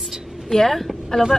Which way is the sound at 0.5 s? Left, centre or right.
Centre.